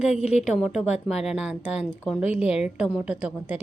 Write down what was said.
ಹಾಗಾಗಿ ಇಲ್ಲಿ ಟೊಮೊಟೊ ಬಾತ್ ಮಾಡೋಣ ಅಂತ ಅಂದ್ಕೊಂಡು ಇಲ್ಲಿ 2 ಟೊಮೊಟೊ ತೊಗೊತಾರೆ.